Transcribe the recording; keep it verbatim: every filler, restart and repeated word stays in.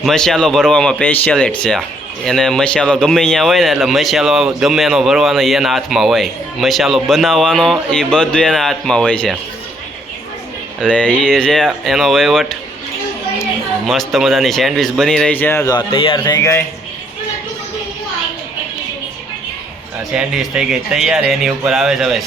મસાલો ભરવામાં સ્પેશિયાલિસ્ટ છે. એને મસાલો ગમે ત્યાં હોય ને, એટલે મસાલો ગમે એનો ભરવાનો એના હાથમાં હોય, મસાલો બનાવવાનો એ બધું એના હાથમાં હોય છે. એટલે એ છે એનો વહીવટ. મસ્ત મજાની સેન્ડવિચ બની રહી છે. જો, આ તૈયાર થઈ ગઈ. આ સેન્ડવિચ થઈ ગઈ તૈયાર. એની ઉપર આવે છે હવે.